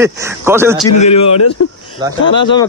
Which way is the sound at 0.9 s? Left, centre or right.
Centre.